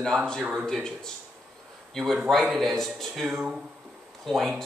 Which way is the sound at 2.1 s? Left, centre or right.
Centre.